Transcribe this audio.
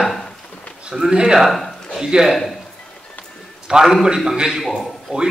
선언해야 이게 발언권이 강해지고.